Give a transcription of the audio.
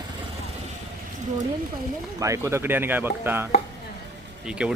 बायको तकडी आणि काय बघता ही केवढी.